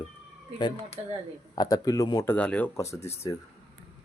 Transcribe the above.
पिल्लू मोठं झाले. आता पिल्लू मोठं झाले हो, कसं दिसतंय.